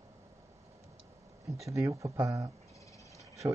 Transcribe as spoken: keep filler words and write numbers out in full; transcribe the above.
into the upper part. So